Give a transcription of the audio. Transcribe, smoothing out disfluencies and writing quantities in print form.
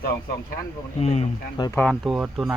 สองชั้นพวกนี้เป็นสองชั้น สายพานตัวไหน